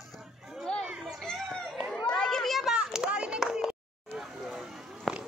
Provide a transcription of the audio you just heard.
Lagi piye, Pak? Larine ke sini.